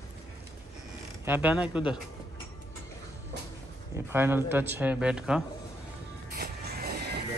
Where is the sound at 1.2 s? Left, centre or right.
Centre.